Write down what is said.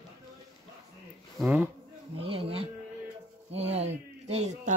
Ừ. Nghỉ rồi nha. Đây.